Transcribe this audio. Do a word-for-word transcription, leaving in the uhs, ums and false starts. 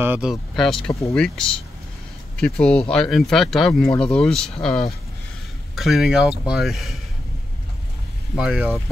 Uh, the past couple of weeks, people, I, in fact, I'm one of those, uh, cleaning out my, my, uh,